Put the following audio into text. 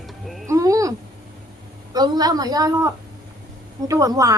เรารู้แล้วทำไมย่าชอบ มันจะหวานหวาน